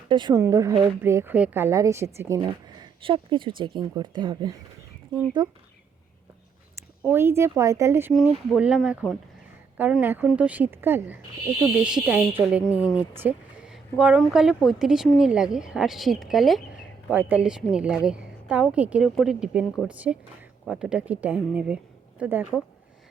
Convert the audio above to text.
সুন্দরভাবে ব্রেক হয়ে কালার এসেছে কিনা, সব কিছু চেকিং করতে হবে। কিন্তু ওই যে 45 মিনিট বললাম এখন, কারণ এখন তো শীতকাল, একটু বেশি টাইম চলে নিয়ে নিচ্ছে। গরমকালে 35 মিনিট লাগে আর শীতকালে 45 মিনিট লাগে। তাও কেকের ওপরে ডিপেন্ড করছে কতটা কী টাইম নেবে। তো দেখো।